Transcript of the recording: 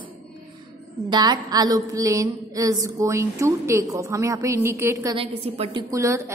That aeroplane is going to take off. हम यहाँ पे इंडिकेट कर रहे हैं किसी पर्टिकुलर।